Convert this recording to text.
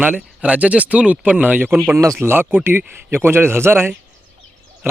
म्हणाले, राज्याचे स्थूल उत्पन्न 49 लाख कोटी 39 हजार आहे.